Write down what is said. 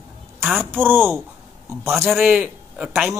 তারপরও বাজারে টাইম।